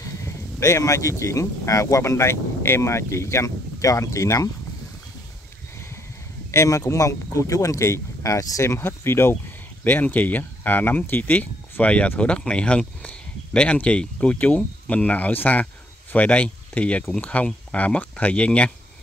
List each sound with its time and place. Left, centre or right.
0.6 s speech: left
6.5 s speech: left
9.8 s speech: left